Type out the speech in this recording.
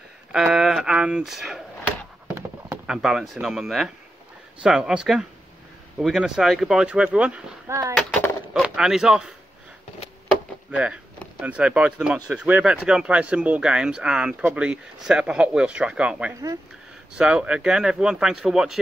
And I'm balancing on them there. So, Oscar, are we going to say goodbye to everyone? Bye. Oh, and he's off. There. And say bye to the monster trucks. We're about to go and play some more games and probably set up a Hot Wheels track, aren't we? Mm-hmm. So, again, everyone, thanks for watching.